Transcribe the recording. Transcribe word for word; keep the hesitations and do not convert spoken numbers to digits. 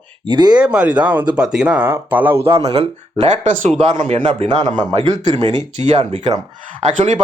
இதே மாதிரி தான் வந்து பார்த்தீங்கன்னா பல உதாரணங்கள். லேட்டஸ்ட் உதாரணம் என்ன அப்படின்னா நம்ம மகிழ் திருமேனி, சியான் விக்ரம். ஆக்சுவலி.